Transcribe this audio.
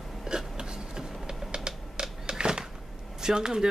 אפשר גם.